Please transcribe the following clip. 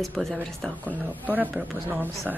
Después de haber estado con la doctora, pero pues no vamos a